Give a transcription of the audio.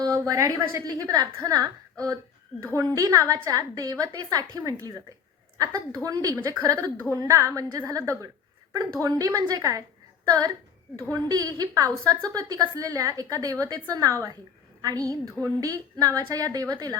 वऱ्हाडी भाषेतली ही प्रार्थना धोंडी नावाच्या देवतेसाठी म्हटली जाते. आता धोंडी म्हणजे खरं तर धोंडा म्हणजे झालं दगड, पण धोंडी म्हणजे काय? तर धोंडी ही पावसाचं प्रतीक असलेल्या एका देवतेचं नाव आहे आणि धोंडी नावाच्या या देवतेला.